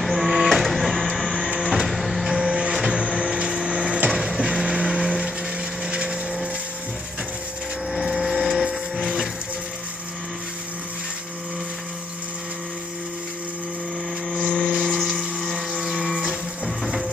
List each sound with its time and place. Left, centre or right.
0.0 s printer: centre
1.6 s music: centre
4.1 s music: centre
4.5 s vehicle: centre
5.9 s a sound: right
8.0 s a sound: centre
8.9 s music: centre
14.4 s a sound: centre
14.7 s helicopter: centre
15.7 s music: centre